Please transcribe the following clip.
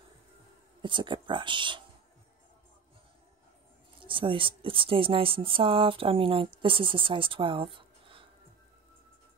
It's a good brush. So it stays nice and soft. I mean, this is a size 12.